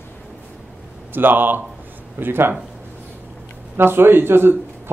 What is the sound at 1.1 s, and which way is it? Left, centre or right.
Speech, right.